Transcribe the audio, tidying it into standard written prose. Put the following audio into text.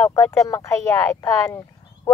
เราก็จะมาขยายพันธุ์